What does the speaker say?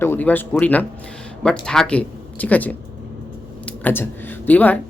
অধিবাস করি না, বাট থাকে, ঠিক আছে। আচ্ছা, তো এবার